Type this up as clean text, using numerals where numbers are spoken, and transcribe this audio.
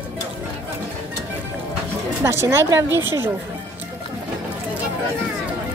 Zobaczcie, najprawdziwszy żółw.